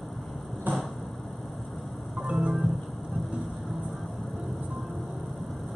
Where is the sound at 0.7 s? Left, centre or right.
Right.